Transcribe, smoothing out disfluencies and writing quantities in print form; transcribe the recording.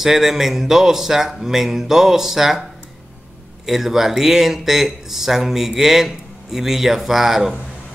De Mendoza, Mendoza, El Valiente, San Miguel y Villafaro.